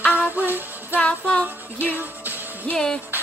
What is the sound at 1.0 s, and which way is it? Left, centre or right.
Music, left.